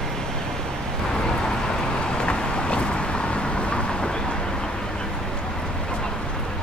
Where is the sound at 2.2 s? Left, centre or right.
Left.